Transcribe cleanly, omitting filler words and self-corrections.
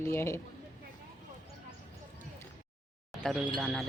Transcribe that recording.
आहे. आता रुईला आणायला.